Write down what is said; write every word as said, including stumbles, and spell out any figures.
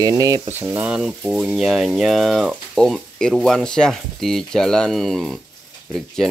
Ini pesanan punyanya Om Irwansyah di Jalan Brigjen.